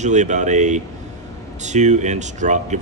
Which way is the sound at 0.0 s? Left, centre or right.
Right.